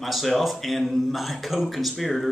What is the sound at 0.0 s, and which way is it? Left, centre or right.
A man's voice, centre.